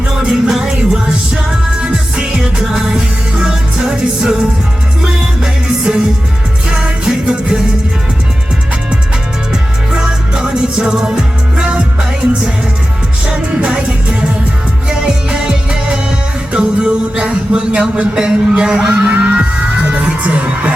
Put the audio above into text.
โน้ได้ไหมว่าฉันเสียดายรักเธอที่สุดเมื่อไม่มีสิทธิ์แค่คิดก็ผิด รักตอนที่จบรักไปยังเจ็บฉันได้แค่เก็บ Yeah. ก็รู้นะว่าเหงามันเป็นไง เธอให้เจ็บแบบ